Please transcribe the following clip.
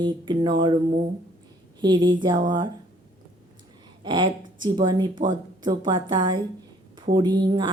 Norm হেরে যাওয়ার। এক জীবনে পদ্ম পাতায় ফড়িং।